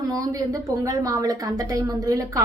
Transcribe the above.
நோம்பி வந்து பொங்கல் மாவிளக்கு அந்த டைம் வந்துடும். இல்லை.